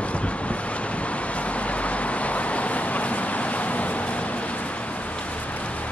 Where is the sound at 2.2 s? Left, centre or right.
Left.